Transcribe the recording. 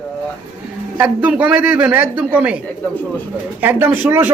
একদম কমে দিয়ে দেবেন, একদম কমে। একদম 1600 টাকা। একদম 1600।